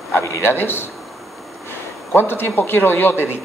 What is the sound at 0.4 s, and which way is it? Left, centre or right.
A man's voice, left.